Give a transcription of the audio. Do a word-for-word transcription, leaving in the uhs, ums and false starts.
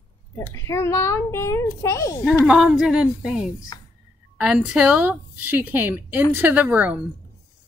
Her mom didn't faint. Her mom didn't faint until she came into the room.